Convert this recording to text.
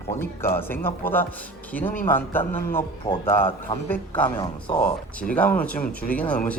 보니까 생각보다 기름이 많다는 것보다 담백하면서 질감을 좀 줄이는 음식.